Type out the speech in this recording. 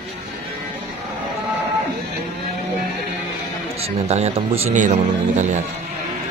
Simentalnya tembus ini teman-teman, kita lihat.